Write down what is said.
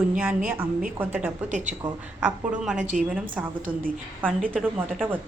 పుణ్యాన్ని అమ్మి కొంత డబ్బు తెచ్చుకో. అప్పుడు మన జీవనం సాగుతుంది. పండితుడు మొదట.